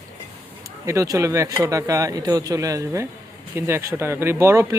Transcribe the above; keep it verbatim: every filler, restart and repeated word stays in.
এটাও চলে যাবে একশো টাকা, এটাও চলে আসবে কিন্তু একশো টাকা করে। বড়।